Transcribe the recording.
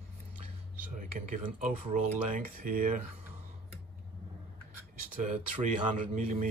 So you can give an overall length here. Is 300 mm.